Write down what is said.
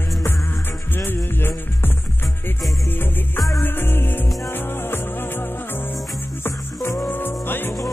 Yeah. The death in the arena. Oh.